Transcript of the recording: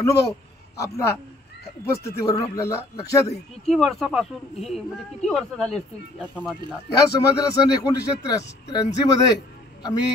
अनुभव आपला उपस्थितीवरून आपल्याला लक्षात येईल. किती वर्षापासून ही, म्हणजे किती वर्ष झाली असतील या समाधीला? या समाधीला सन 1983 मध्ये आम्ही.